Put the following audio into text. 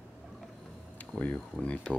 こういうふうに。